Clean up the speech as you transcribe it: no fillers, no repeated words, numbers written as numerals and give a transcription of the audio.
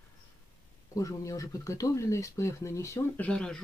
Кожа у меня уже подготовлена, SPF нанесен, жара.